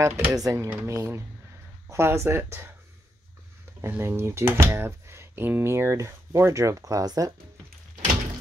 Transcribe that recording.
Up is in your main closet, and then you do have a mirrored wardrobe closet.